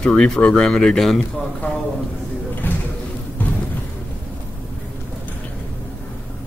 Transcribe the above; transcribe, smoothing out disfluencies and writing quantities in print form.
To reprogram it again. Carl wanted to see that.